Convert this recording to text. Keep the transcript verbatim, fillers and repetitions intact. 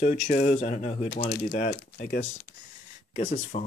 Stochos. I don't know who would want to do that. I guess, I guess it's fine.